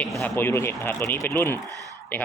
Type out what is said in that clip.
นะครับโปรยูโรเทคนะครับตัวนี้เป็นรุ่น